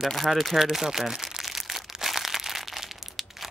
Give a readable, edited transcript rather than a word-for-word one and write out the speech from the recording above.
How to tear this open.